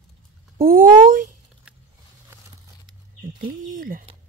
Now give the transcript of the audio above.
อุ้ย ตีล่ะ